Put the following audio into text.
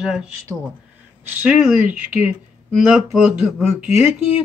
Что? Ссылочки на подбукетник.